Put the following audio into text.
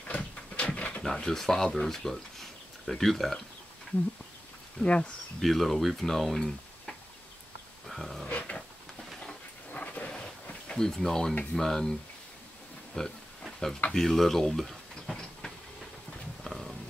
Not just fathers, but they do that. Mm-hmm. Yes. Belittle. We've known men that have belittled.